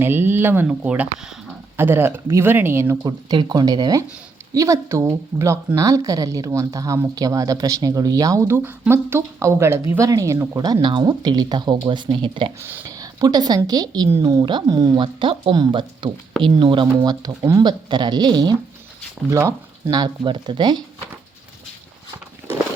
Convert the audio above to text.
ಎಲ್ಲವನ್ನು ಕೂಡ ಅದರ ವಿವರಣೆಯನ್ನು ತಿಳ್ಕೊಂಡಿದ್ದೇವೆ. ಇವತ್ತು ಬ್ಲಾಕ್ 4ರಲ್ಲಿರುವಂತಹ ಮುಖ್ಯವಾದ ಪ್ರಶ್ನೆಗಳು ಯಾವುದು ಮತ್ತು ಅವುಗಳ ವಿವರಣೆಯನ್ನು ಕೂಡ ನಾವು ತಿಳಿತಾ ಹೋಗುವ ಸ್ನೇಹಿತರೆ. ಪುಟ ಸಂಖ್ಯೆ 239, 239ರಲ್ಲಿ ಬ್ಲಾಕ್ 4 ಬರ್ತದೆ.